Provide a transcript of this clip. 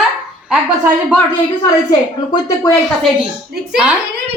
একবার সাইজে বড় এইটা সরাইছে, কইতে কই আইতাছে এটি। দেখছেন? হ্যাঁ? এটার।